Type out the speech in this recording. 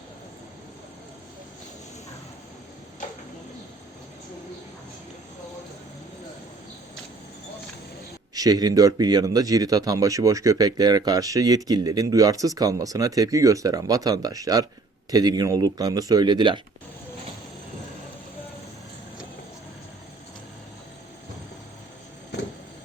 Şehrin dört bir yanında cirit atan başıboş köpeklere karşı yetkililerin duyarsız kalmasına tepki gösteren vatandaşlar tedirgin olduklarını söylediler.